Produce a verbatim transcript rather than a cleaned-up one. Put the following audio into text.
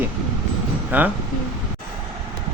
হ্যাঁ।